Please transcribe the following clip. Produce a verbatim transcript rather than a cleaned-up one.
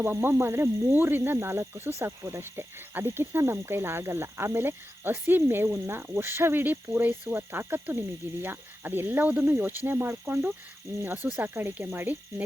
ಅಮ್ಮಮ್ಮ ಅಂದರೆ ಮೂರರಿಂದ ನಾಲ್ಕು ಹಸು ಸಾಕ್ಬೋದು ಅಷ್ಟೇ, ಅದಕ್ಕಿಂತ ನಮ್ಮ ಕೈಲಿ ಆಗಲ್ಲ. ಆಮೇಲೆ ಹಸಿ ಮೇವನ್ನು ವರ್ಷವಿಡೀ ಪೂರೈಸುವ ತಾಕತ್ತು ನಿಮಗಿದೆಯಾ? ಅದೆಲ್ಲವುದನ್ನು ಯೋಚನೆ ಮಾಡಿಕೊಂಡು ಹಸು ಸಾಕಾಣಿಕೆ ಮಾಡಿ.